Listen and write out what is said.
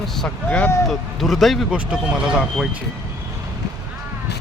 सगळ्यात दुर्दैवी गोष्ट तुम्हाला दाखवायची.